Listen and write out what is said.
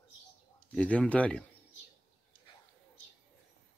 Йдемо далі.